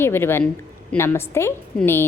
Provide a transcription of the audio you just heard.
Everyone, నమస్తే. నేను.